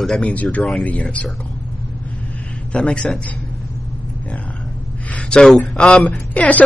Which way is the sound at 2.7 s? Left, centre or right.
Centre.